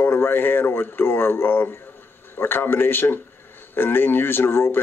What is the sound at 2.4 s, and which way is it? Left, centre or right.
Speech, left.